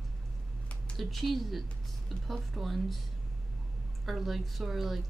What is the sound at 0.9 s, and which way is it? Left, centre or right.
Speech, centre.